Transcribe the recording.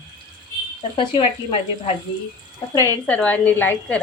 तर कशी वाटली माझी भाजी? तर फ्रेंड, सर्वांनी लाईक करा.